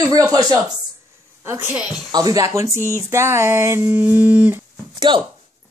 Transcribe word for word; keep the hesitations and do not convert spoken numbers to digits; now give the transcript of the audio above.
Real push-ups. Okay. I'll be back once he's done. Go.